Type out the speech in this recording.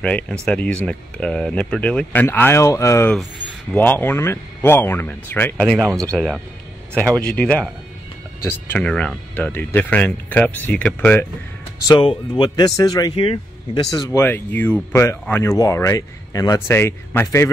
Right? Instead of using a nipper dilly. An aisle of wall ornaments, right? I think that one's upside down. So how would you do that? Just turn it around, duh, dude. Different cups you could put. So what this is right here, this is what you put on your wall, right? And let's say my favorite